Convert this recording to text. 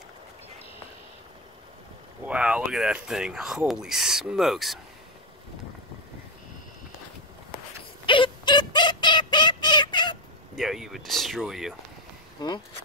Wow, look at that thing. Holy smokes. Yeah, he would destroy you.